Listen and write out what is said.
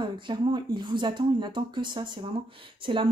Clairement, il vous attend, il n'attend que ça. C'est vraiment, c'est l'amour.